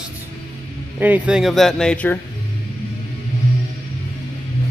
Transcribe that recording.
Anything of that nature.